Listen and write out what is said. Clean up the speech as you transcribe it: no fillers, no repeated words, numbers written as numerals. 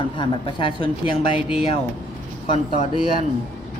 ผ่านบัตรประชาชนเพียงใบเดียว ผ่อนต่อเดือน